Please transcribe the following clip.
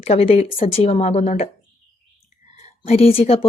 കവിതയിൽ സജീവമാകുന്നുണ്ട്. മരീചിക.